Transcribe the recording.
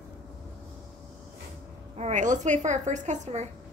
All right, let's wait for our first customer.